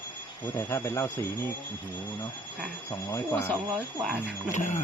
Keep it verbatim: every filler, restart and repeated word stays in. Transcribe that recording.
โอ้แต่ถ้าเป็นเหล้าสีนี่โอ้โหเนาะ ค่ะ สองร้อยกว่า สองร้อยกว่า อืม